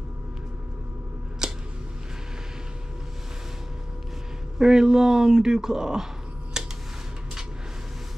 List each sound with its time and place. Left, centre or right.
1.4 s scissors: centre
4.6 s speech: centre
6.5 s a sound: centre